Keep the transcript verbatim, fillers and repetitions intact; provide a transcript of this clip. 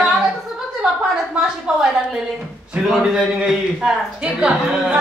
तसं बघते बा, पाण्यात मासे पवायला लागलेले. सिल्वर डिझायनिंग आहे ही. हा. ठीक का?